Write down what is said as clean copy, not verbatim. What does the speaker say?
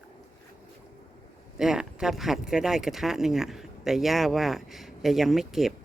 เนี่ยถ้าผัดก็ได้กระทะหนึ่งอะแต่ย่าว่าจะยังไม่เก็บ